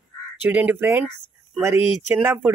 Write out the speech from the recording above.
చూడండి ఫ్రెండ్స్, మరి చిన్నప్పుడు.